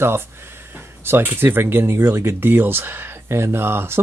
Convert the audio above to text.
Stuff so I can see if I can get any really good deals. And some